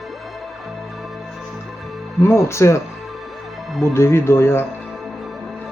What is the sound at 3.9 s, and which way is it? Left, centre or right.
Speech, left.